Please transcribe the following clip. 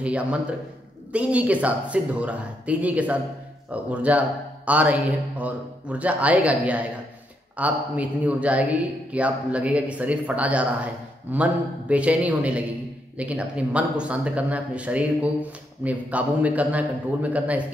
या मंत्र तेजी के साथ सिद्ध हो रहा है, तेजी के साथ ऊर्जा आ रही है और ऊर्जा आएगा भी आएगा। आप में इतनी ऊर्जा आएगी कि आप लगेगा कि शरीर फटा जा रहा है, मन बेचैनी होने लगेगी। लेकिन अपने मन को शांत करना है, अपने शरीर को अपने काबू में करना है, कंट्रोल में करना है।